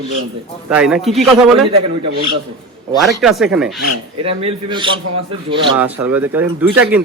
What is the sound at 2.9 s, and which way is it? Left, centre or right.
Speech, centre.